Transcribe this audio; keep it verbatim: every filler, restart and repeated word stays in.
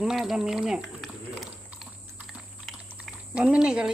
มากนะ milk เนี่ย One minute.